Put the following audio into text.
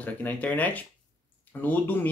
Aqui na internet no domingo.